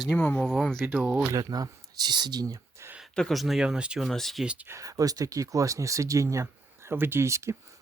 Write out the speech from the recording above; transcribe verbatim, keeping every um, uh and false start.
Знімемо вам відеоогляд на ці сидіння. Також в наявності у нас є ось такі класні сидіння водійські.